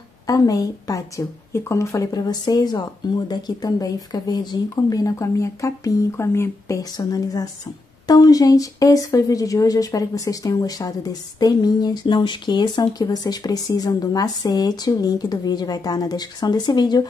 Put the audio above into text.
Amei Patio. E como eu falei pra vocês, ó, muda aqui também, fica verdinho e combina com a minha capinha e com a minha personalização. Então, gente, esse foi o vídeo de hoje. Eu espero que vocês tenham gostado desses teminhas. Não esqueçam que vocês precisam do macete. O link do vídeo vai estar na descrição desse vídeo.